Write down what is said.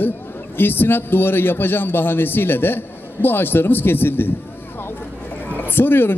İstinat duvarı yapacağım bahanesiyle de bu ağaçlarımız kesildi. Soruyorum.